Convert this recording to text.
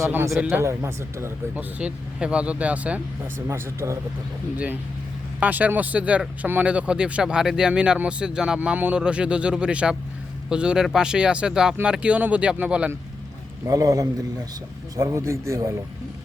আলহামদুলিল্লাহ। মাছের টলার মসজিদ হেফাজতে আছে। মাছের টলার কথা। জি, পাশের মসজিদের সম্মানিত খতিব সাহেব হারিদিয়া মিনার মসজিদ জনাব মামুনুর রশিদ হুজুরপুরি সাহেব হুজুরের পাশেই আছে। তো আপনার কি অনুভূতি আপনি বলেন? ভালো, আলহামদুলিল্লাহ, সর্বদিক দিয়ে ভালো।